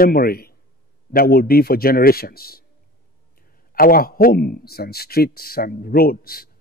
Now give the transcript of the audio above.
Memory that will be for generations. Our homes and streets and roads.